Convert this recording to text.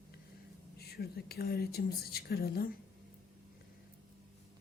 Şuradaki ayracımızı çıkaralım.